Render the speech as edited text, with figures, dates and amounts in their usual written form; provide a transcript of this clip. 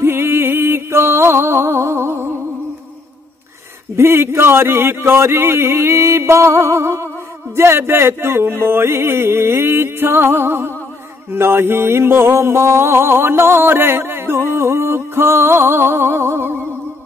ଭିକ ଭିକରି କରିବ ଯେବେ ତୁମ ଇଚ୍ଛା, ନାହିଁ ମୋ ମନରେ ଦୁଃଖ।